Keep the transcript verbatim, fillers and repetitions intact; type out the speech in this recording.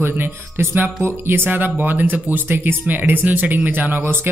खोजने। तो इसमें आपको ये शायद आप बहुत दिन से पूछते हैं कि इसमें एडिशनल सेटिंग में जाना होगा, उसके।